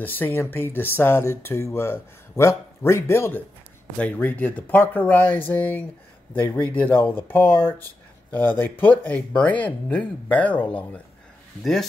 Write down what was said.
The CMP decided to, rebuild it. They redid the parkerizing. They redid all the parts. They put a brand new barrel on it. This